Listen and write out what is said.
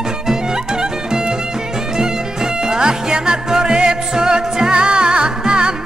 Αχ, για να χορέψω.